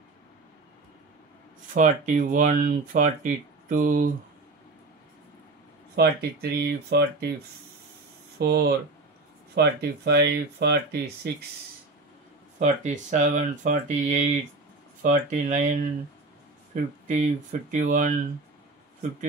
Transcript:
41, 42, 43, 44, 45, 46, 47, 48, 49, 50, 51, 50.